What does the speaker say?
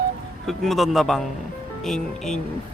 흙 묻었나방. 잉잉.